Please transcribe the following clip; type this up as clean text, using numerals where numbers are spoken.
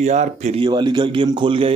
यार फिर ये वाली गेम खोल गए।